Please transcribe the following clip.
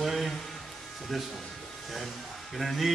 Way to this way, okay? You're gonna need